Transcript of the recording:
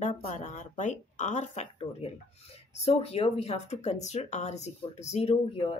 Power r by r factorial. So here we have to consider r is equal to 0, here.